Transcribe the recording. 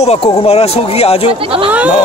호박고구마라 속이 아주.